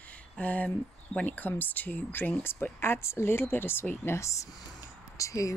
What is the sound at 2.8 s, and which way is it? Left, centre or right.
Speech, left.